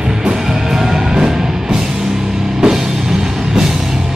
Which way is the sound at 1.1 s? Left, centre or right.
Centre.